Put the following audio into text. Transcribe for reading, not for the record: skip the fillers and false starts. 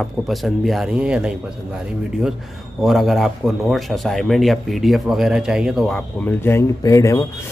आपको पसंद भी आ रही हैं या नहीं पसंद आ रही वीडियोस। और अगर आपको नोट्स, असाइनमेंट या PDF वगैरह चाहिए तो आपको मिल जाएंगी, पेड है वो।